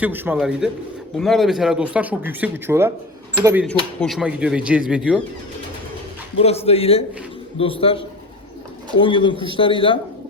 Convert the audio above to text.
Uçmalarıydı. Bunlar da mesela dostlar çok yüksek uçuyorlar. Bu da beni çok hoşuma gidiyor ve cezbediyor. Burası da yine dostlar 10 yılın kuşlarıyla.